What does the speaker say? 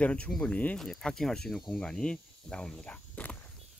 충분히 파킹할 수 있는 공간이 나옵니다.